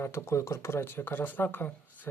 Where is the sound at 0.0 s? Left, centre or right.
Left.